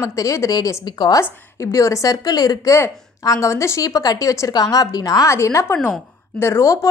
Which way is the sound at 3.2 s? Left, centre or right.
Left.